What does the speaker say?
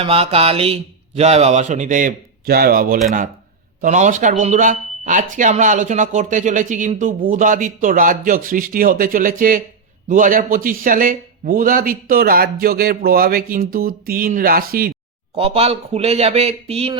মা কালী, জয় বাবা শনিদেব, জয় বাবা ভোলেনাথ। তো নমস্কার বন্ধুরা, আজকে আমরা আলোচনা করতে চলেছি কিন্তু বুধাদিত্য রাজযোগ সৃষ্টি হতে চলেছে 2025 সালে। বুধাদিত্য রাজযোগের প্রভাবে কিন্তু তিন রাশির কপাল খুলে যাবে। তিন